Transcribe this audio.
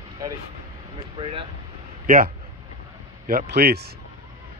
Eddie, let me spray that? Yeah. Yeah, please.